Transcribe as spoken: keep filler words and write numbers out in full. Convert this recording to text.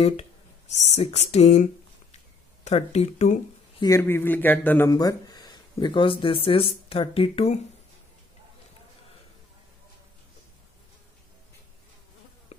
Eight, sixteen, thirty-two. Here we will get the number because this is thirty-two.